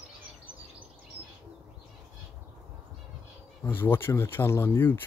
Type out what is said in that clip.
I was watching the channel on YouTube.